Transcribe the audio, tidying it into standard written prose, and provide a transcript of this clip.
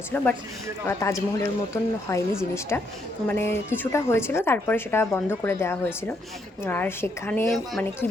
But তাজমহলের মতন হয়নি জিনিসটা, মানে কিছুটা হয়েছিল, তারপরে সেটা বন্ধ করে দেওয়া হয়েছিল। আর সেখানে মানে কি।